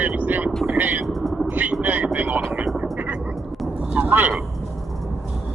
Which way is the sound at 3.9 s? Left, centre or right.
Right.